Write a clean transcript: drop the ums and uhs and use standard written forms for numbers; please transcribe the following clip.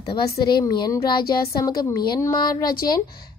වසරේ මියන් රාජයා සමග මියන්මාර් රජයෙන්.